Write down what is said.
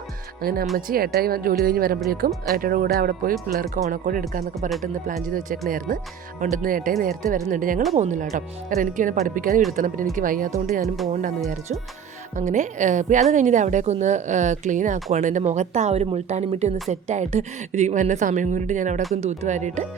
അങ്ങനെ അമ്മച്ചി ഏട്ടായി ജോലി കഴിഞ്ഞ് വരുമ്പോഴേക്കും ഏട്ടയുടെ കൂടെ അവിടെ പോയി പിള്ളേർക്ക് ഓണക്കോടി എടുക്കാമെന്നൊക്കെ പറഞ്ഞിട്ട് ഇന്ന് പ്ലാൻ ചെയ്ത് വെച്ചേക്കണായിരുന്നു. അതുകൊണ്ട് ഇന്ന് ഏട്ടായി നേരത്തെ വരുന്നുണ്ട്. ഞങ്ങൾ പോകുന്നില്ല കേട്ടോ, കാരണം എനിക്ക് ഇവനെ പഠിപ്പിക്കാനും ഇരുത്തണം, പിന്നെ എനിക്ക് വയ്യാത്തതുകൊണ്ട് ഞാനും പോകണ്ടെന്ന് വിചാരിച്ചു. അങ്ങനെ പിന്നെ അത് കഴിഞ്ഞിട്ട് അവിടേക്കൊന്ന് ക്ലീൻ ആക്കുവാണ്. എന്റെ മുഖത്ത് ആ ഒരു മുൾട്ടാനി മിട്ടി ഒന്ന് സെറ്റായിട്ട് വന്ന സമയം കൊണ്ട് ഞാൻ അവിടെയൊക്കെ ഒന്ന് തൂത്ത് വാരിയിട്ട്.